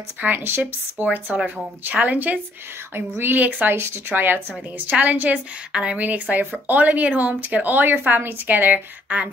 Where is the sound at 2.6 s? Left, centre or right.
Right.